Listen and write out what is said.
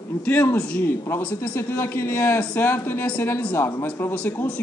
Em termos de, para você ter certeza que ele é certo, ele é serializável, mas para você conseguir